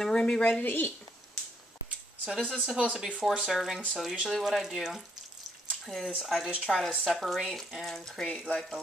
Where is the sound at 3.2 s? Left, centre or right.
Centre.